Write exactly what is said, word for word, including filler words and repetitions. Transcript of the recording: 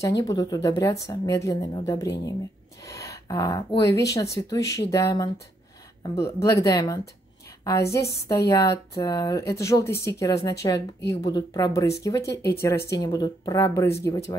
Они будут удобряться медленными удобрениями. А, ой, вечно цветущий Diamond, Black Diamond. А здесь стоят, это желтый стикер означает, их будут пробрызгивать, эти растения будут пробрызгивать.